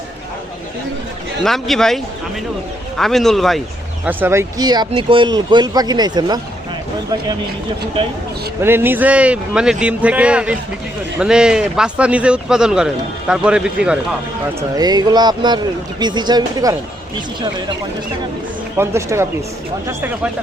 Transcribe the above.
নাম কি ভাই? আমিনুল। আমিনুল ভাই। আচ্ছা ভাই, কি আপনি কোয়েল কোয়েল পাখি নিয়েছেন না? হ্যাঁ, কোয়েল পাখি আমি নিজে ফুটাই। মানে নিজে, মানে ডিম থেকে বিক্রি করি। মানে বাচ্চা নিজে উৎপাদন করেন, তারপরে বিক্রি করেন। আচ্ছা, এইগুলো আপনার পিস হিসাবে বিক্রি করেন? পিস হিসাবে এটা 50 টাকা পিস। 50 টাকা পিস। 50 থেকে 45।